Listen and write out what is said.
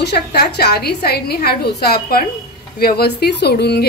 शकता चारी साईडनी हा डोसा आपण व्यवस्थित सोडून.